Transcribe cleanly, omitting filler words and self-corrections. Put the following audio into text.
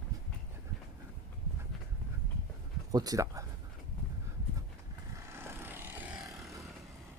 こちら。